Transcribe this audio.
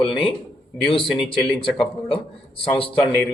డ్యూస్ని చెల్లించకపోవడం, సంస్థ.